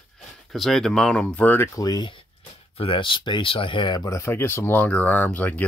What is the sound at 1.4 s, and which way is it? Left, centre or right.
Speech, left.